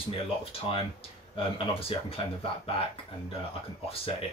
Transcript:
Me a lot of time, and obviously I can claim the VAT back and I can offset it.